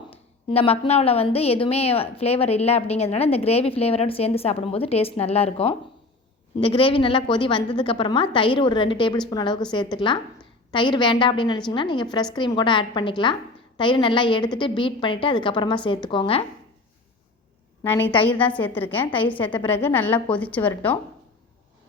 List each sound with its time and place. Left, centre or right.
0.1 s a woman's voice: left
17.8 s a woman's voice: centre
19.4 s a woman's voice: centre
19.7 s a woman's voice: centre